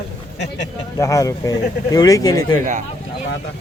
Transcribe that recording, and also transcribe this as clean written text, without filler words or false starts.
10 रुपये. पिवळी केली थोडी.